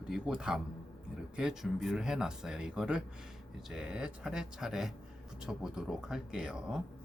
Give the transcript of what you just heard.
그리고 담 이렇게 준비를 해 놨어요. 이거를 이제 차례차례 붙여 보도록 할게요.